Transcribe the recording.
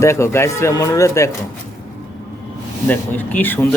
দেখো গাইসরা মনুরা, দেখো দেখো কি সুন্দর।